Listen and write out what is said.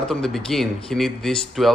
On the beginning, he need this 12.